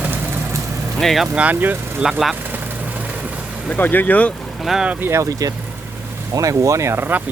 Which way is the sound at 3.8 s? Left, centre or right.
Left.